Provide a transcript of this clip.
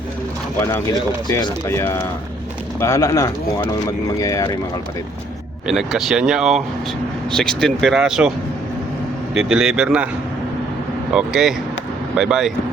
Kuha ng helicopter. Kaya bahala na kung ano ang maging mangyayari, mga kalapatid. Pinagkasya niya oh, 16 piraso. Di-deliver na. Okay. Bye-bye.